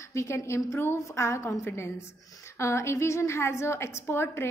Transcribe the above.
We can improve our confidence. Evision has a expert